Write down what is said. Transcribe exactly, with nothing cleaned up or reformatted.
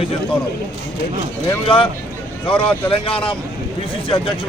చేస్తున్నారు. మేముగా గౌరవ తెలంగాణ పిసిసి అధ్యక్షులు.